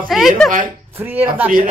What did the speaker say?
Frieira vai. Frieira da